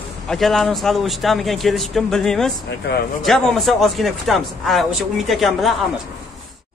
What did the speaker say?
Akalarimiz hali o'shdamikan, kelishibdimi bilmaymiz. Ja bo'lmasa ozgina kutamiz. O'sha Umid akam bilan Amir.